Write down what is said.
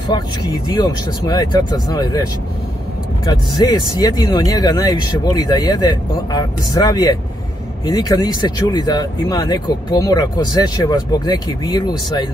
Faktički idiom što smo ja i tata znali reći. Kad zec jedino njega najviše voli da jede, a zdrav je, i nikad niste čuli da ima nekog pomora ko zečeva zbog nekih virusa ili